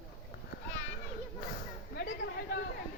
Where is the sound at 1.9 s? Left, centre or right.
Left.